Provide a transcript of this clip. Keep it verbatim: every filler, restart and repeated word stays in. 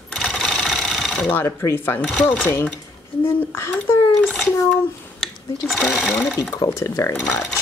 A lot of pretty fun quilting. And then others, you know, they just don't want to be quilted very much.